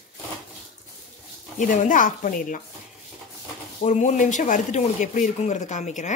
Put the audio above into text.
இதை வந்து ஆஃப் பண்ணிடலாம். ஒரு 3 நிமிஷம் வறுத்துட்டு உங்களுக்கு எப்படி இருக்குங்கிறத காமிக்கிறேன்.